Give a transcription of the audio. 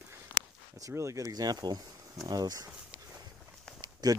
That's a really good example of good.